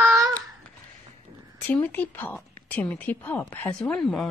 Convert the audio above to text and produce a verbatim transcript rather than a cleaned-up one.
Timothy Pop, Timothy Pop has one more.